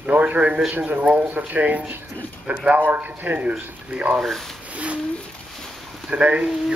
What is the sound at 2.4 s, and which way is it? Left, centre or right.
Speech, centre.